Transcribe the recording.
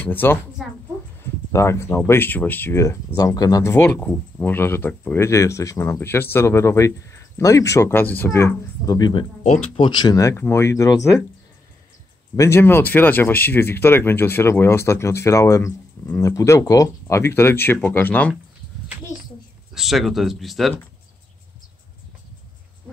Co? W zamku. Tak, na obejściu właściwie zamka, na dworku, można że tak powiedzieć. Jesteśmy na wycieczce rowerowej. No i przy okazji sobie robimy odpoczynek, moi drodzy. Będziemy otwierać, a właściwie Wiktorek będzie otwierał, bo ja ostatnio otwierałem pudełko, a Wiktorek dzisiaj pokaż nam. Z czego to jest blister?